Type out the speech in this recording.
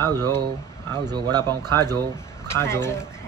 આવજો આવજો, વડાપાઉં ખાજો ખાજો.